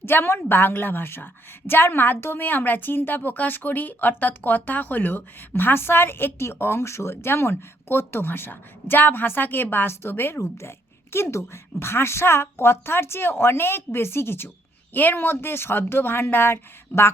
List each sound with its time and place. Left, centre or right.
0.0 s a woman's voice: left